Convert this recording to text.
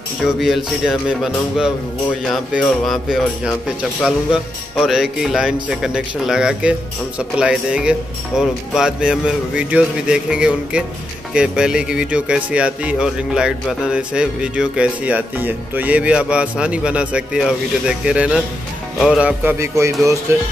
जो भी LCD मैं बनाऊंगा वो यहाँ पे और वहाँ पे और यहाँ पे चिपका लूँगा और एक ही लाइन से कनेक्शन लगा के हम सप्लाई देंगे। और बाद में हम वीडियोस भी देखेंगे उनके कि पहले की वीडियो कैसी आती है और रिंग लाइट बनाने से वीडियो कैसी आती है। तो ये भी आप आसानी बना सकते हैं और वीडियो देखते रहना। और आपका भी कोई दोस्त।